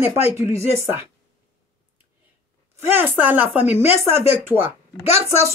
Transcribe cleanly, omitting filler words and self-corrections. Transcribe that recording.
Ne pas utiliser ça. Fais ça à la famille, mets ça avec toi. Garde ça.